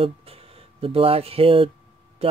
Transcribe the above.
The Black Hill.